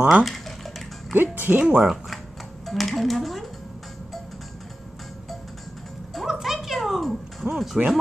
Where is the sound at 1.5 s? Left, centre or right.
Right.